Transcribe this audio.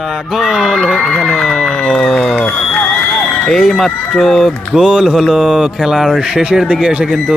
গোল হয়ে গেল, এই মাত্র গোল হলো। খেলার শেষের দিকে এসে কিন্তু।